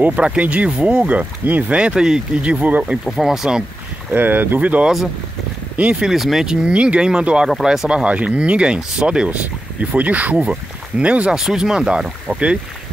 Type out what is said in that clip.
Ou para quem divulga, inventa e divulga informação duvidosa. Infelizmente, ninguém mandou água para essa barragem. Ninguém, só Deus. E foi de chuva. Nem os açudes mandaram, ok?